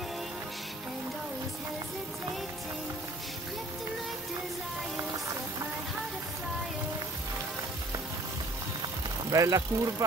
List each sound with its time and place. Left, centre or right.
9.3 s speech: right